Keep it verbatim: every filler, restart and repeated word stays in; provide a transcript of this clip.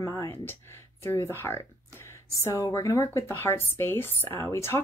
Mind through the heart. So we're gonna work with the heart space. Uh, we talked